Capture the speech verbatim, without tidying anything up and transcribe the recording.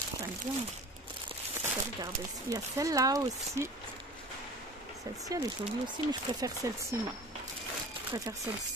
J'aime bien. Je vais regarder. Il y a celle-là aussi. Celle-ci, elle est jolie aussi, mais je préfère celle-ci, moi. Je préfère celle-ci.